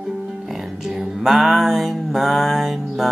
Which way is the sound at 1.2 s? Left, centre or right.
Centre.